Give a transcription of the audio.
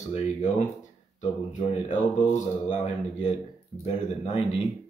So there you go. Double jointed elbows that allow him to get better than 90.